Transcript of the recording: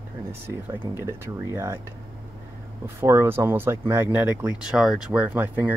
Trying to see if I can get it to react. Before it was almost like magnetically charged, where if my finger